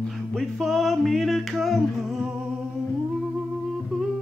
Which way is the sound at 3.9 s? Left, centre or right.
Centre.